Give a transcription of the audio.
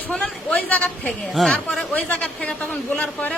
শোনেন, ওই জায়গার থেকে, তারপরে ওই জায়গার থেকে তখন বলার পরে।